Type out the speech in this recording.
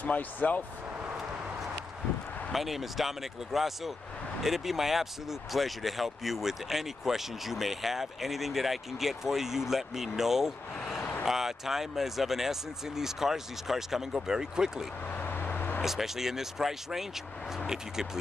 Myself. My name is Dominic LoGrasso. It'd be my absolute pleasure to help you with any questions you may have. Anything that I can get for you, you let me know. Time is of an essence in these cars. These cars come and go very quickly, especially in this price range. If you could please.